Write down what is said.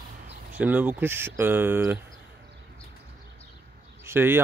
Şimdi bu kuş şeyi.